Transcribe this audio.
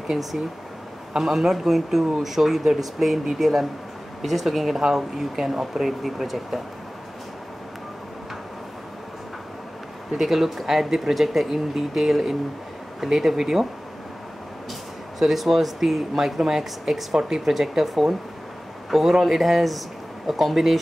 You can see I'm not going to show you the display in detail. We're just looking at how you can operate the projector. We'll take a look at the projector in detail in a later video. So this was the Micromax X40 projector phone. Overall, it has a combination.